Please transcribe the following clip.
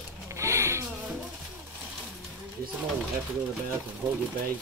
Just a moment, I have to go to the bathroom. Hold your bags.